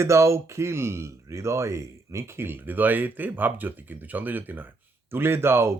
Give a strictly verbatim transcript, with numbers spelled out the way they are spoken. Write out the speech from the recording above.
দাও খিল হৃদয়ে, নিখিল হৃদয়েতে ভাবজ্যোতি, কিন্তু ছন্দজ্যোতি নয়। তুলে দাও।